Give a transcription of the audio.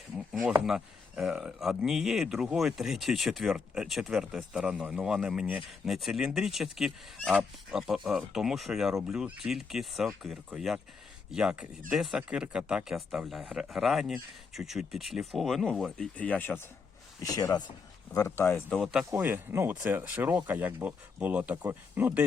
Можна однією, другою, третьою, четвертою стороною. Ну, вони мені не циліндричні, а тому що я роблю тільки сокиркою. Як йде сокирка, так і оставляю. Грані, чуть-чуть підшліфовую. Ну, от, я зараз ще раз вертаюсь до отакої. Ну, це широка, як було таке. Ну, десь.